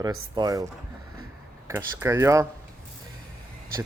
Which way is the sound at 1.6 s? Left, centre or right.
Centre.